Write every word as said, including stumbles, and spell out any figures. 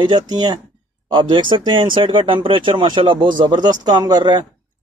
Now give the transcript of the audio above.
जाती हैं। आप देख सकते हैं इन साइड का टेम्परेचर माशाल्लाह बहुत ज़बरदस्त काम कर रहा है।